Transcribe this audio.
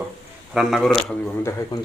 রান্নাঘরে রাখা যাবে। আমি দেখাই কোন।